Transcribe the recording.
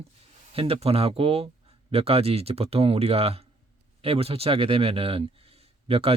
핸드폰하고 몇 가지 이제 보통 우리가 앱을 설치하게 되면은 몇 가지.